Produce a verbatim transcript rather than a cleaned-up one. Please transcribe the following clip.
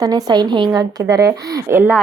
Sign ಹೆಂಗೆ ಹಾಕಿದ್ದಾರೆ ಎಲ್ಲ.